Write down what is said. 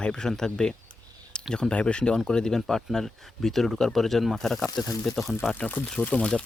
Vibration থাকবে। যখন ভাইব্রেশনটি on করে দিবেন, পার্টনার ভিতরে ঢোকার পরে যখন মাথাটা কাঁপতে থাকবে, তখন পার্টনার খুব দ্রুত মজা।